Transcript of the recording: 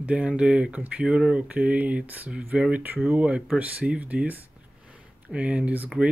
Than the computer. Okay, it's very true. I perceive this, and it's great.